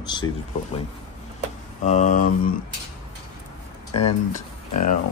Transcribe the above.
Seated properly. And our